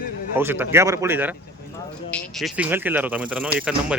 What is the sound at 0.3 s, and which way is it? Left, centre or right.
Speech, centre.